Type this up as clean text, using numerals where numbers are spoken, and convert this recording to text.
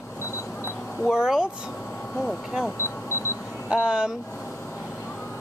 World. Holy cow.